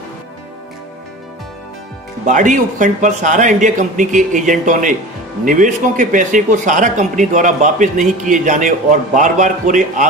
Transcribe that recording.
बाड़ी उपखंड पर सहारा इंडिया कंपनी के एजेंटों ने निवेशकों के पैसे को सहारा कंपनी द्वारा वापस नहीं किए जाने और बार बार कोरे।